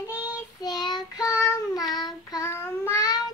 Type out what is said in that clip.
Come on, come on.